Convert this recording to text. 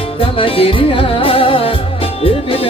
Τα μαγειρία.